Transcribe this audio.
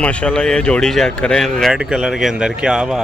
माशाल्लाह ये जोड़ी चेक करें रेड कलर के अंदर, क्या बात।